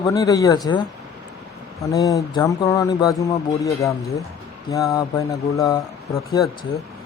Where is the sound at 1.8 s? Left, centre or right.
Centre.